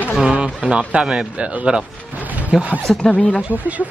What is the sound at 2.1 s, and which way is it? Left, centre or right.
Music, right.